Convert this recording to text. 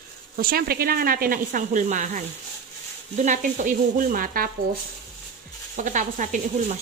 So, syempre, kailangan natin ng isang hulmahan. Doon natin to ihuhulma, tapos, pagkatapos natin ihulma,